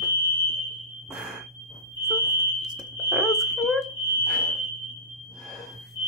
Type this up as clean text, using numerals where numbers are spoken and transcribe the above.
Is this to ask for?